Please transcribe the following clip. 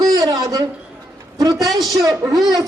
Ради про те, що голос.